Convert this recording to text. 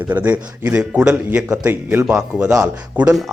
இது குடல் இயக்கத்தை இயல்பாக்குவதால் குடல்